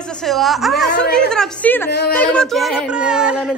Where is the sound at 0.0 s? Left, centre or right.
Centre.